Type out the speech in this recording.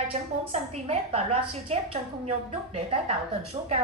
2.4 cm và loa siêu chép trong khung nhôm đúc để tái tạo tần số cao.